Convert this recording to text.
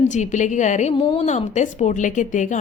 ജീപ്പിലേക്ക് കയറി മൂന്നാമത്തെ സ്പോട്ടിലേക്ക് എത്തിയേക്കാണ്.